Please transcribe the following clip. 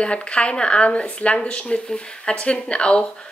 Der hat keine Arme, ist lang geschnitten, hat hinten auch